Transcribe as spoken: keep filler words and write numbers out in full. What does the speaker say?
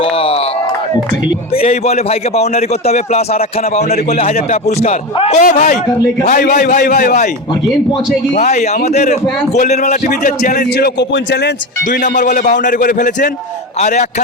तो पहली এই বলে ভাইকে বাউন্ডারি করতে হবে, প্লাস আর একখানা বাউন্ডারি করলে হাজার টাকা পুরস্কার। ও ভাই ভাই ভাই ভাই ভাই ভাই और गेंद पहुंचेगी। ভাই, আমাদের গোল্ডেন বাংলা টিভির যে চ্যালেঞ্জ ছিল, কুপন চ্যালেঞ্জ, দুই নম্বর বলে বাউন্ডারি করে ফেলেছেন আর একখানা।